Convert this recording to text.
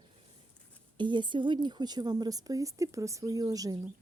І я сьогодні хочу вам розповісти про свою ожину.